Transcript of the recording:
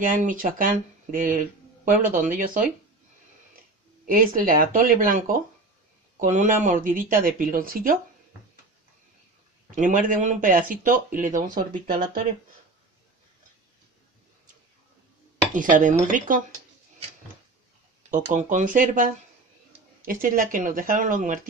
Allá en Michoacán, del pueblo donde yo soy, es el atole blanco con una mordidita de piloncillo. Le muerde uno un pedacito y le da un sorbito al atole. Y sabe muy rico. O con conserva. Esta es la que nos dejaron los muertitos.